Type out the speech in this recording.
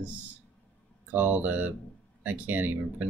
Called a, I can't even pronounce.